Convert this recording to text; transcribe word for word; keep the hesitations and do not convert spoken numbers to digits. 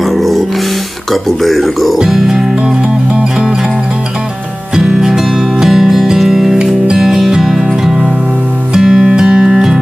I wrote a couple days ago.